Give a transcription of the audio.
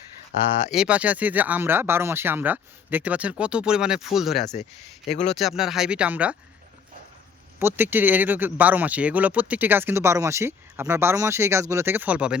এই পাশে আছে যে আমরা 12 মাসে আমরা দেখতে পাচ্ছেন কত পরিমাণে ফুল ধরে আছে। এগুলো হচ্ছে আপনার হাইব্রিড আমরা, প্রত্যেকটি এগুলো 12 মাসি, এগুলো প্রত্যেকটি গাছ কিন্তু 12 মাসি। আপনার 12 মাসে এই গাছগুলো থেকে ফল পাবেন।